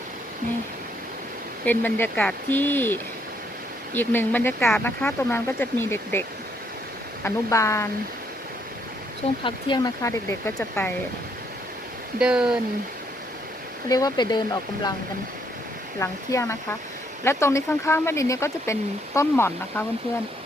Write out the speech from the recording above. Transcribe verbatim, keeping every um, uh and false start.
นี่เป็นบรรยากาศที่อีกหนึ่งบรรยากาศนะคะ ตรงนั้นก็จะมีเด็กๆ อนุบาล ช่วงพักเที่ยงนะคะ เด็กๆก็จะไปเดินเขาเรียกว่าไปเดินออกกำลังกันหลังเที่ยงนะคะ และตรงนี้ข้างๆแม่ลินเนี่ยก็จะเป็นต้นหม่อนนะคะเพื่อนๆ